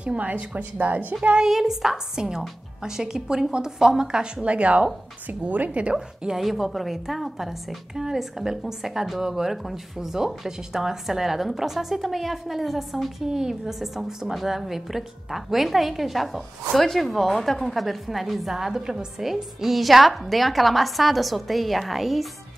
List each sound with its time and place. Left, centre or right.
0.0 s speech: right
1.4 s a woman's voice: centre; by 6.0 s right
6.3 s a woman's voice: centre
13.3 s a woman's voice: centre